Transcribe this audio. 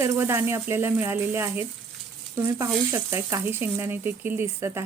सर्व दाणे आपल्याला मिळालेले आहेत. तुम्ही पाहू शकताय, काही शेंगदाणे देखील दिसत आहेत.